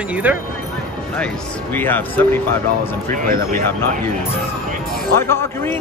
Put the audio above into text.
Either? Nice. We have $75 in free play that we have not used. I got a green.